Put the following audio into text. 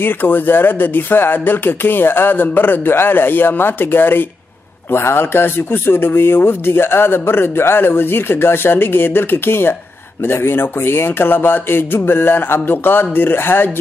Wasiirka wasaaradda difaaca dalka Kenya Aadan Barre Ducaale ayaa maanta gaaray. Waxaa halkaasi kusoo dhaweeyey wafdiga Aadan Barre Ducaale wasiirka gaashaandhigga ee dalka Kenya, madaxweyne ku-xigeenka labaad ee Jubbaland Cabduqaadir Xaaji.